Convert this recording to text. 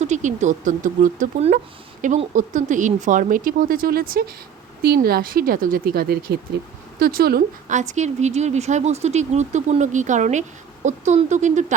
কিন্তু অত্যন্ত গুরুত্বপূর্ণ এবং অত্যন্ত ইনফরমেটিভ হতে চলেছে তিন রাশির জাতক জাতিকাদের ক্ষেত্রে। তো চলুন, আজকের ভিডিওর বিষয়বস্তুটি গুরুত্বপূর্ণ কী কারণে, অত্যন্ত কিন্তু।